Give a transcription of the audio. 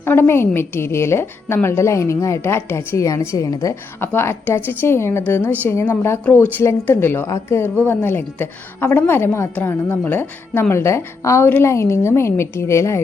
നമ്മുടെ main material നമ്മളുടെ lining ആയിട്ട് അറ്റാച്ച് ചെയ്യുകയാണ് ചെയ്യണത്. അപ്പോൾ അറ്റാച്ച് ചെയ്യണത് എന്ന് വെച്ച് കഴിഞ്ഞാൽ നമ്മുടെ ആ ക്രോച്ച് ലെങ്ത് ഉണ്ടല്ലോ, ആ കേർവ് വന്ന ലെങ്ത്, അവിടം വരെ മാത്രമാണ് നമ്മൾ നമ്മളുടെ ആ ഒരു ലൈനിങ് മെയിൻ മെറ്റീരിയലായിട്ട്.